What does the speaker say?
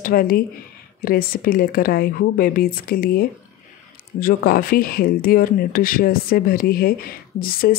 वाली रेसिपी लेकर आई हूँ बेबीज़ के लिए, जो काफ़ी हेल्दी और न्यूट्रिशियस से भरी है, जिसे।